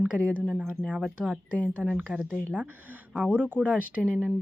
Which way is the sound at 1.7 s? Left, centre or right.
Right.